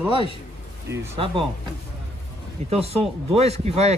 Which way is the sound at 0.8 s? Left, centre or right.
Centre.